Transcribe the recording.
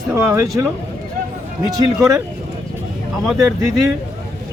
দেওয়া হয়েছিল মিছিল করে। আমাদের দিদি।